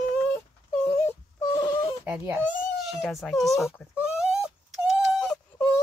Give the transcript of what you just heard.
And yes, she does like to smoke with me.